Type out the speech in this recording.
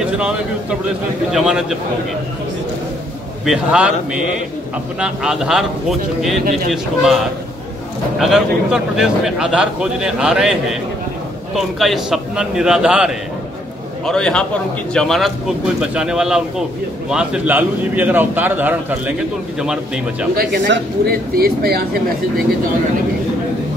चुनाव में भी उत्तर प्रदेश में उनकी जमानत जब्त होगी। बिहार में अपना आधार खो चुके नीतीश कुमार अगर उत्तर प्रदेश में आधार खोजने आ रहे हैं तो उनका ये सपना निराधार है और यहाँ पर उनकी जमानत को कोई बचाने वाला, उनको वहां से लालू जी भी अगर अवतार धारण कर लेंगे तो उनकी जमानत नहीं बचा। उनका कहना है कि पूरे देश पे यहाँ से मैसेज देंगे चुनाव लड़ने के।